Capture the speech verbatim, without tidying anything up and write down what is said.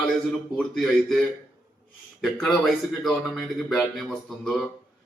కాలేజీలు పూర్తి అయితే ఎక్కడ వైసీపీ గవర్నమెంట్కి బ్యాడ్ నేమ్ వస్తుందో.